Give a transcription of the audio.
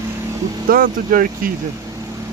O tanto de orquídea.